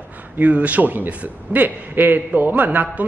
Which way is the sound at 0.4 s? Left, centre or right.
Right.